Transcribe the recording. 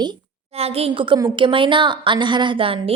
అలాగే ఇంకొక ముఖ్యమైన అనర్హత అండి.